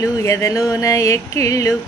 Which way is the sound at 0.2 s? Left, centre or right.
Left.